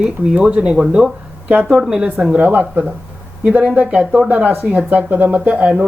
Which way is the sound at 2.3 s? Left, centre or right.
Right.